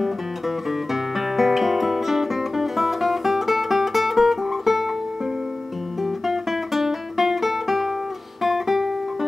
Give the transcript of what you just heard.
(no speech)